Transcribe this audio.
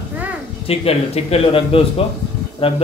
हाँ। ठीक कर लो, ठीक कर लो, रख दो उसको, रख दो।